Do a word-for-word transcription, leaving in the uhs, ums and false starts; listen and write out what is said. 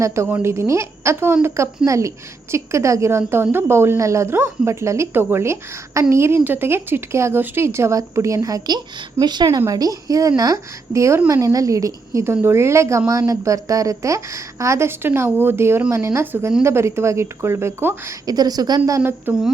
ತೊಗೊಂಡಿದ್ದೀನಿ, ಅಥವಾ ಒಂದು ಕಪ್ನಲ್ಲಿ ಚಿಕ್ಕದಾಗಿರೋಂಥ ಒಂದು ಬೌಲ್ನಲ್ಲಾದರೂ ಬಟ್ಲಲ್ಲಿ ತೊಗೊಳ್ಳಿ. ಆ ನೀರಿನ ಜೊತೆಗೆ ಚಿಟಿಕೆ ಆಗೋಷ್ಟು ಈ ಜವಾತ್ ಪುಡಿಯನ್ನು ಹಾಕಿ ಮಿಶ್ರಣ ಮಾಡಿ ಇದನ್ನು ದೇವ್ರ ಮನೆಯಲ್ಲಿ ಇಡಿ. ಇದೊಂದು ಒಳ್ಳೆ ಘಮ ಅನ್ನೋದು ಬರ್ತಾ ಇರುತ್ತೆ. ಆದಷ್ಟು ನಾವು ದೇವ್ರ ಮನೆನ ಸುಗಂಧ ಭರಿತವಾಗಿ ಇಟ್ಕೊಳ್ಬೇಕು. ಇದರ ಸುಗಂಧ ಅನ್ನೋದು ತುಂಬ.